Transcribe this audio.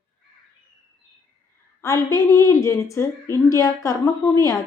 അൽബേനിയയിൽ ജനിച്ച് ഇന്ത്യ കർമ്മഭൂമിയാക്കി.